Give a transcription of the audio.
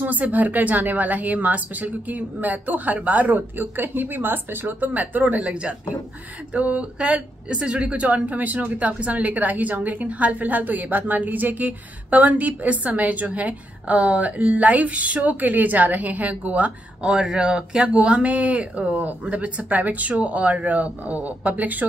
से भरकर जाने वाला है ये माँ स्पेशल, क्योंकि मैं तो हर बार रोती हूँ, कहीं भी माँ स्पेशल हो तो मैं तो रोने लग जाती हूँ। तो खैर, इससे जुड़ी कुछ और इन्फॉर्मेशन होगी तो आपके सामने लेकर आ ही जाऊंगी, लेकिन हाल फिलहाल तो ये बात मान लीजिए कि पवनदीप इस समय जो है लाइव शो के लिए जा रहे हैं गोवा। और क्या गोवा में मतलब it's a private show और पब्लिक शो।